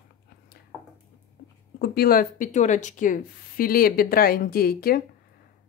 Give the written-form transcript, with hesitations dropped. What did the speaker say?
Купила в пятерочке филе бедра индейки.